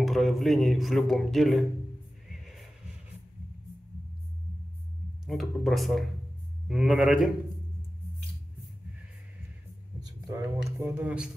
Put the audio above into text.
Проявлении, в любом деле. Вот такой брассар. Номер один. Вот сюда его откладываем.